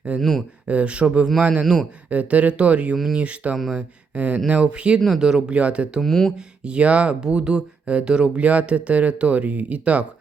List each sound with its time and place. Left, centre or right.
0.2 s speech: centre
0.7 s speech: right
1.6 s speech: centre
2.0 s speech: right
4.9 s speech: centre
5.2 s speech: centre
5.5 s speech: right
6.0 s speech: centre
6.7 s speech: right